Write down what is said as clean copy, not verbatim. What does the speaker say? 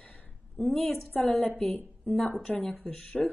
Nie jest wcale lepiej na uczelniach wyższych.